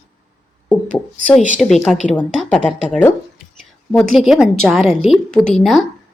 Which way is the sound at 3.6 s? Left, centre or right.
Centre.